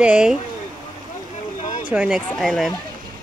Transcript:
Today to our next island.